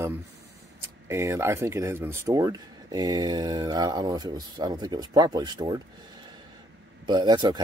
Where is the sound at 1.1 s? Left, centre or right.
Centre.